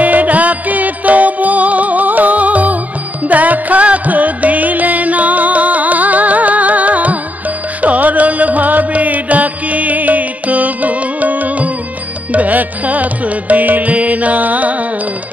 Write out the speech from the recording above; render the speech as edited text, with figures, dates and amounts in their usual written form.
ডাকি তবু দেখা তো দিলে না, সরল ভাবে ডাকি তবু দেখা তো দিলে না।